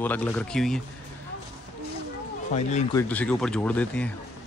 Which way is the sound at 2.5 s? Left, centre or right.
Centre.